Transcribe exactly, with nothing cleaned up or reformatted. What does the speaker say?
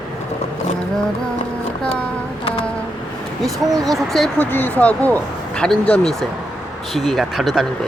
이 성우고속 셀프 주유소하고 다른 점이 있어요. 기기가 다르다는 거예요.